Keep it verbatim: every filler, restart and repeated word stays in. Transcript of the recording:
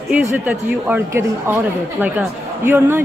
Is it that you are getting out of it? Like uh, you're not.